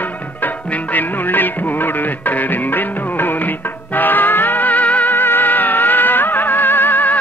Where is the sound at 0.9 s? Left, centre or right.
Left.